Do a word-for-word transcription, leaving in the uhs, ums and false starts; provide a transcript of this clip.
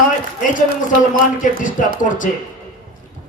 হয়, এই জন্য মুসলমানকে ডিস্টার্ব করছে।